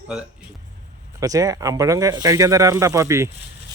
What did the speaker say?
അതെ. പക്ഷേ അമ്പഴം കഴിക്കാൻ തരാറുണ്ടോ പാപ്പി?